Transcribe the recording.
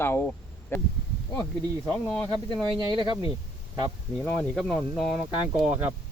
ตาแต่โอ้ยดีสองนอครับเป็นจะนอยใหญ่เลยครับนี่ครับนี่นอนี่กับนอกลางกอครับ